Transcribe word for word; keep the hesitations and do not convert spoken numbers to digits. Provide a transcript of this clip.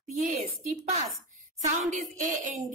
P A S T, past. Sound is A N D.